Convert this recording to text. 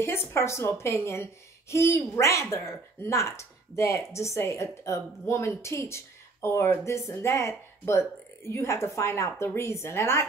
His personal opinion, he rather not that just say a woman teach or this and that, but you have to find out the reason. And I